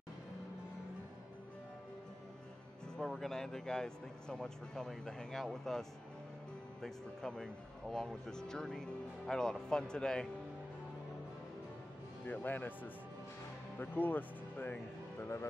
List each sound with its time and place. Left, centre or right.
3.0 s speech: centre
12.3 s speech: left